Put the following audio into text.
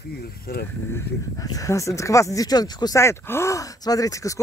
Так вас девчонки кусают. О, смотрите-ка, сколько.